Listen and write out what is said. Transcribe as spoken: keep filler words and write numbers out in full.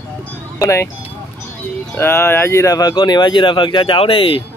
Cô này. Rồi, A Di Đà Phật, cô niệm A Di Đà Phật cho cháu đi.